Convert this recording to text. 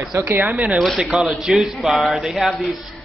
Okay, I'm in what they call a juice bar. They have these